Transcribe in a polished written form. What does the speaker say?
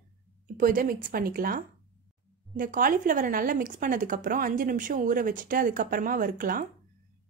இப்போ இதை மிக்ஸ் பண்ணிக்கலாம். இந்த காலிஃப்ளவரை நல்லா மிக்ஸ் பண்ணதுக்கப்புறம் 5 நிமிஷம் ஊற வச்சுட்டு அதுக்கப்புறமா வறுக்கலாம்.